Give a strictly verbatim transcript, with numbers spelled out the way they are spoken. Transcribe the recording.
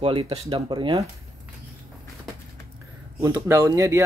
Kualitas dampernya. Untuk daunnya dia